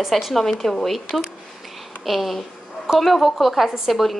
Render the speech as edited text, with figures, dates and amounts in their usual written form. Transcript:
R$17,98. Como eu vou colocar essa cebolinha